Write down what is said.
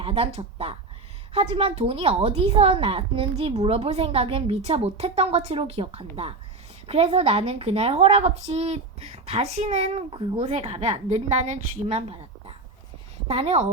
야단쳤다. 하지만 돈이 어디서 났는지 물어볼 생각은 미처 못했던 것으로 기억한다. 그래서 나는 그날 허락 없이 다시는 그곳에 가면 안 된다는 주의만 받았다. 나는.